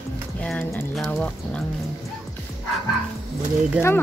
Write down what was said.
Yan, ang lawak ng bodega.